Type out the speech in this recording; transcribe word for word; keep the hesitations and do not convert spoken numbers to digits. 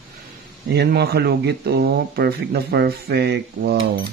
Ayan mga kalugit, oh. Perfect na perfect. Wow.